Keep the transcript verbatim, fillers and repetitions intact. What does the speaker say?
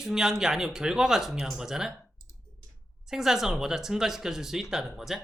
중요한 게 아니고 결과가 중요한 거잖아요. 생산성을 뭐다? 증가시켜 줄 수 있다는 거죠.